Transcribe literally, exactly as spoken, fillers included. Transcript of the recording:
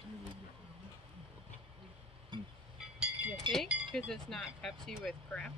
You think? Because it's not Pepsi with crap.